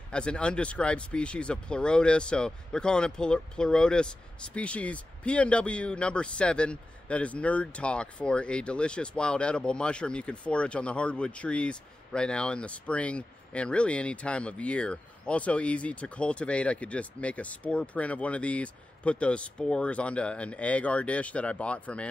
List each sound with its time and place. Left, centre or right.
0.1 s speech: centre